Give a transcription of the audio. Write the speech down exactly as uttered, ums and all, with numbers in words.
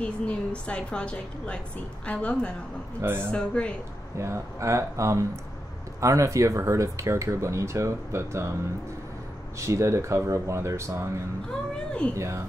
New side project, Lexi. I love that album. It's Oh, yeah. so great. Yeah. I um, I don't know if you ever heard of Kero Kero Bonito, but um, she did a cover of one of their song, and Oh, really? Yeah.